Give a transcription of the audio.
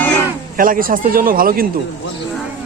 খেলা কি স্বাস্থ্যের জন্য ভালো কিন্তু?